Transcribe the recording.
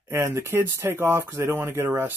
And the kids take off because they don't want to get arrested.